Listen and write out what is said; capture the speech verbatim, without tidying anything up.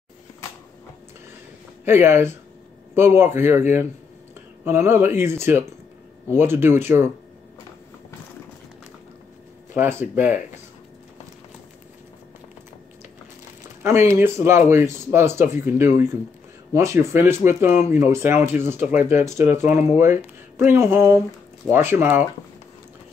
Hey guys, Bud Walker here again on another easy tip on what to do with your plastic bags. I mean, it's a lot of ways, a lot of stuff you can do. You can, once you're finished with them, you know, sandwiches and stuff like that, instead of throwing them away, bring them home, wash them out.